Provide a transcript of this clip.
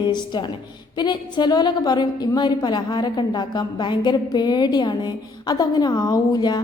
ടേസ്റ്റാണ്. പിന്നെ ചിലവരൊക്കെ പറയും ഇമ്മാതിരി പലഹാരമൊക്കെ ഉണ്ടാക്കാൻ ഭയങ്കര പേടിയാണ്, അതങ്ങനെ ആവൂല.